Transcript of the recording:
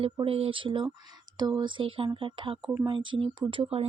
পড়ে গেছিলো। তো সেখানকার ঠাকুর মানে যিনি পুজো করেন।